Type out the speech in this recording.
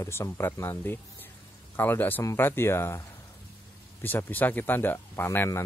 Harus sempret nanti. Kalau tidak sempret ya bisa-bisa kita tidak panen.